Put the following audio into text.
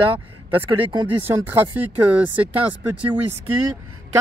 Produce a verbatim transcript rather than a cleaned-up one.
Parce que les conditions de trafic, euh, c'est quinze petits whisky.